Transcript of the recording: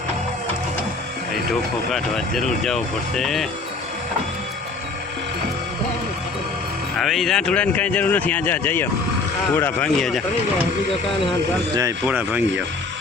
ભાઈ, ઢોકો કાઢવા જરૂર જવું પડશે. હવે એ રાઠોડાને કાંઈ જરૂર નથી. આ જા, જઈએ, પોળા ભાંગ્યા જા. બીજો કાંઈ. જાય, પોળા ભાંગ્યા.